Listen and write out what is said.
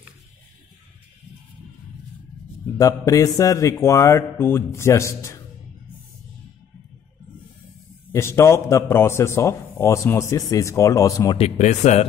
The pressure required to just stop the process of osmosis is called osmotic pressure.